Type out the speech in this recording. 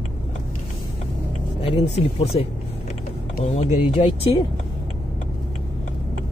গাড়ি কিন্তু স্লিপ পড়ছে। আমার গাড়ি যাইছে।